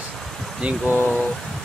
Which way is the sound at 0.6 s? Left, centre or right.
Right.